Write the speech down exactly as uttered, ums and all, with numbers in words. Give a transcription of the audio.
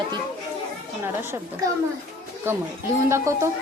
होणारा शब्द? कमळ. कमळ. लिहून दाखवतो.